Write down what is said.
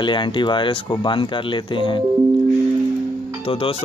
पहले एंटीवायरस को बंद कर लेते हैं। तो दोस्तों।